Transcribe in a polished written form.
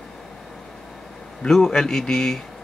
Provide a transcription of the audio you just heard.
Blue LED.